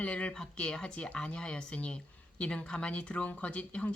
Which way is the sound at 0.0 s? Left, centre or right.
Left.